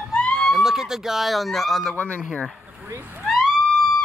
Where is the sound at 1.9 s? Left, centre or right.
Left.